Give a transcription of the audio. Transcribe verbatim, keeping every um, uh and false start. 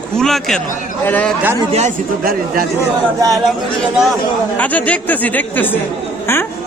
খোলা কেন? গাড়ি দিয়ে আসি তো, গাড়ি। আচ্ছা, দেখতেছি দেখতেছি। হ্যাঁ।